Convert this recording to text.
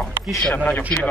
Kisebb-nagyobb.